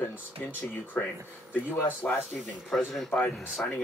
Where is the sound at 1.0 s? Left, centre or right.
Left.